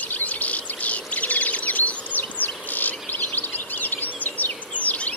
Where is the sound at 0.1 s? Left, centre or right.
Left.